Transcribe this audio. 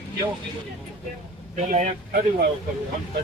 કેવો કીધું? પેલા એક ફરી વાળો કરવો.